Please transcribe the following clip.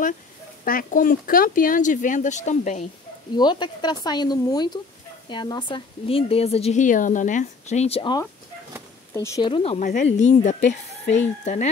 Tá como campeã de vendas também. E outra que tá saindo muito é a nossa lindeza de Rihanna, né? Gente, ó, tem cheiro não, mas é linda, perfeita, né?